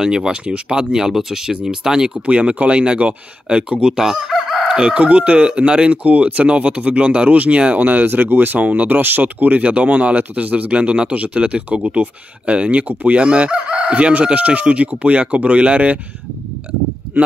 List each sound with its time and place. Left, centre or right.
0.0 s speech: centre
12.8 s speech: right
13.1 s speech: right